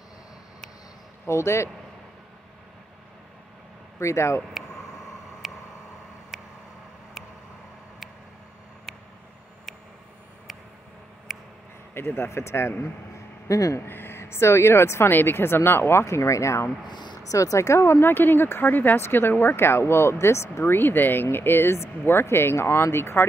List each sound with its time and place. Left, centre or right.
1.2 s speech: left
4.0 s speech: left
5.4 s a sound: centre
6.3 s vehicle: centre
11.3 s a sound: centre
11.9 s speech: left
13.5 s speech: left
13.8 s speech: left
16.8 s speech: left
17.3 s speech: left